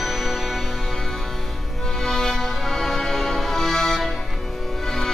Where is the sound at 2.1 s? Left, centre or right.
Centre.